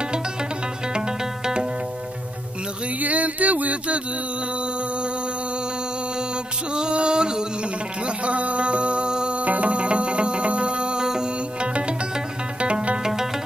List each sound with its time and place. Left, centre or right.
0.9 s music: centre
3.0 s a sound: right
6.7 s music: right
8.2 s music: right
9.4 s music: right; by 11.7 s centre
12.5 s music: right